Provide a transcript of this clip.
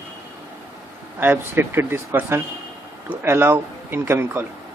I have selected this person to allow incoming call.